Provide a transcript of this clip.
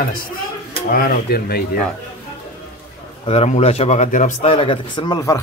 أنا ودير المهيدي. هذا راه مولاتها باغا ديرها بسطيله، قالت لك حسن من الفرخ.